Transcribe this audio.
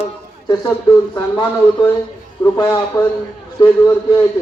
चषक देऊन सन्मान होतोय. कृपया आपण स्टेजवरती यायचे.